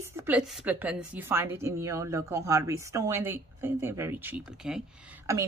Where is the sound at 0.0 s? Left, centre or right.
Centre.